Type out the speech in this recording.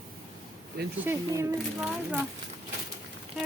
En çok şundan Şehriyemiz var da.